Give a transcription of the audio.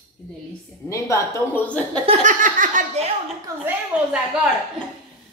Que delícia. Nem batom usa. Deu, nunca usei, vou usar agora.